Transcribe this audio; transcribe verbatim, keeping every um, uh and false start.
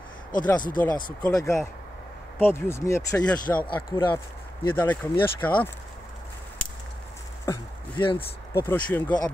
Od razu do lasu. Kolega podwiózł mnie, przejeżdżał akurat, niedaleko mieszka, więc poprosiłem go, aby